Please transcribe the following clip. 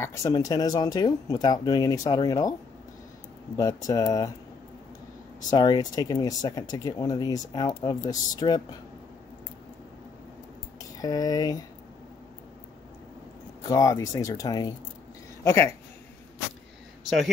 Some antennas onto without doing any soldering at all. But sorry, it's taken me a second to get one of these out of the strip. Okay. God, these things are tiny. Okay. So here.